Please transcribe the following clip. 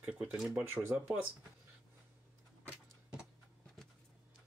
Какой-то небольшой запас.